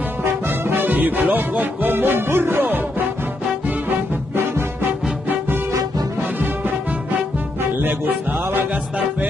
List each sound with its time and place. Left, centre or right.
0.5 s music: right
7.8 s music: right